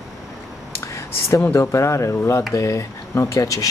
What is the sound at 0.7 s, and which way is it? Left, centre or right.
Speech, left.